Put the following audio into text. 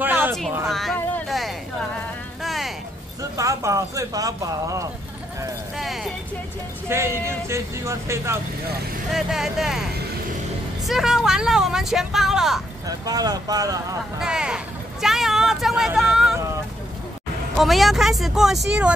绕境团，对对，吃饱饱，睡饱饱哦。对，切一定切西瓜切到底哦。对对对，吃喝玩乐我们全包了。包了包了啊！对，加油，郑卫东！我们要开始过西螺。